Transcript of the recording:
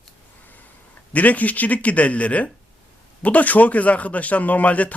Direkt işçilik giderleri. Bu da çoğu kez arkadaşlar normalde.